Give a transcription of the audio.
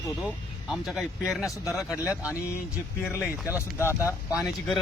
होतो. आमच्या काही पेरण्या सुद्धा रखडल्यात आणि जे पेरलंय त्याला सुद्धा आता पाण्याची गरज.